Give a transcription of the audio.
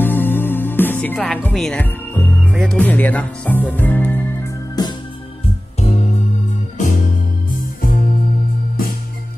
เสียงกลางก็มีนะ ไม่ใช่ทุ้มอย่างเดียวเนาะสองตัวนี้